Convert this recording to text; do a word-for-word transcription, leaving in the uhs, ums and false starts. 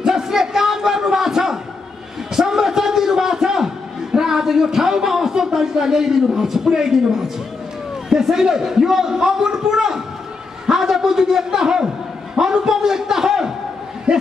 जसले काम गर्नु भएको छ, संरक्षण दिनु भएको छ र आज यो ठाउँमा अशोक दर्जीलाई ल्याइदिनु भएको छ, पुर्याइदिनु भएको छ। त्यसैले यो अभूतपूर्व आजको जुन एकता हो, अनुपम एकता हो।